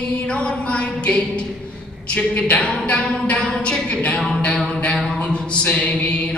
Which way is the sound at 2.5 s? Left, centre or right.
Left.